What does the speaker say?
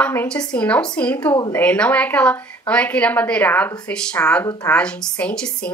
Realmente, assim, não sinto, não é aquele amadeirado fechado, tá? A gente sente sim.